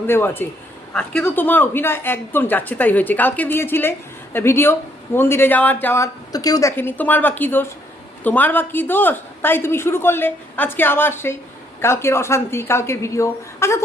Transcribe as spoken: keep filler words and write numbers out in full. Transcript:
সন্দেহ আছে। আজকে তো তোমার অভিনয় একদম যাচ্ছে তাই হয়েছে। কালকে দিয়েছিলে ভিডিও মন্দিরে যাওয়ার যাওয়ার তো কেউ দেখেনি, তোমার বা কী দোষ, তোমার বা কী দোষ? তাই তুমি শুরু করলে আজকে আবার সেই কালকের অশান্তি, কালকের ভিডিও। আচ্ছা।